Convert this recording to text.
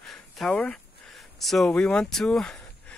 Tower. So we want to